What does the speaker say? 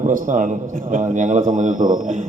പ്രശ്നമാണ് ഞങ്ങളെ സംബന്ധിച്ചിടത്തോളം.